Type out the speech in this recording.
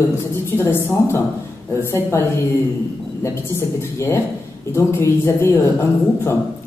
Cette étude récente, faite par la Pitié-Salpêtrière, et donc ils avaient un groupe.